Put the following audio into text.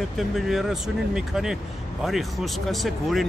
Սեպտեմբերի 30-ին մի քանի բարի խոսք ասեք, որին։